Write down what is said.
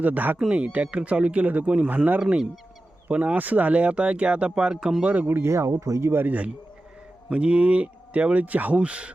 धाक नाही, ट्रॅक्टर चालू केलं तर कोणी म्हणणार नाही. पण असं झालं आहे आता की आता पार कंबर गुडघे आऊट व्हायची बारी झाली. म्हणजे त्यावेळेची हौस.